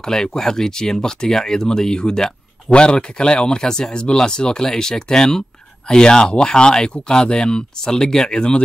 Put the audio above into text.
Kale ay ku xaqiijiyeen bakhtiga ciidamada Yuhuudda. Weerarka kale oo markaasi Xisbullah sidoo kale ay sheegteen ayaa waxa ay ku qaadeen saldhigga ciidamada.